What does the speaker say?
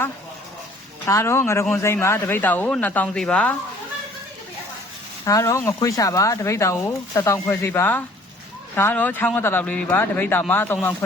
ဒါတော့ငရကွန်စိမ့်ပါတပိတ်တာကို2000စီပါ။ဒါတော့ငခွေးချပါတပိတ်တာကို1000ခွဲစီပါ။ဒါတော့ချောင်းကတလောက်လေးတွေပါတပိတ်တာမှာ3000ခွဲ။